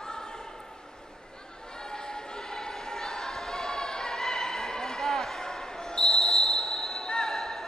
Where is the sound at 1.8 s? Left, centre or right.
Centre.